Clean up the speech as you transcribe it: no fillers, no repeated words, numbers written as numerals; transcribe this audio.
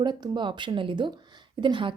ಕೂಡ ತುಂಬ ಆಪ್ಷನಲ್ ಇದು. ಇದನ್ನು ಹಾಕಿ.